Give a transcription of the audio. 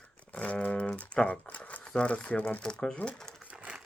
Так, зараз я вам покажу.